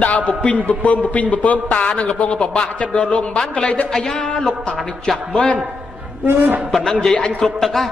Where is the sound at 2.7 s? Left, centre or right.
Left.